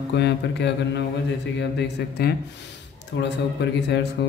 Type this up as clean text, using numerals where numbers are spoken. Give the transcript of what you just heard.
आपको यहाँ पर क्या करना होगा, जैसे कि आप देख सकते हैं थोड़ा सा ऊपर की साइड।